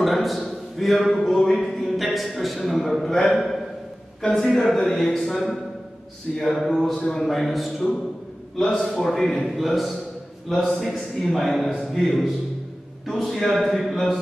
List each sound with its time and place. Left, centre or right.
0.0 s a man's voice: centre
7.0 s a man's voice: centre
7.2 s a man's voice: centre
9.5 s speech: centre
11.0 s a man's voice: centre
13.0 s speech: centre